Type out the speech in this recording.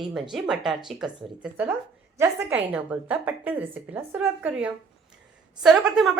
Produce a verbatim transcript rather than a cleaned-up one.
ती म्हणजे मटारची कचोरी. तर चला, जास्त काही न बोलता पटकन रेसिपीला सुरुवात करूया. सर्वप्रथम आपण